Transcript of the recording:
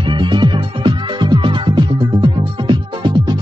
(no speech)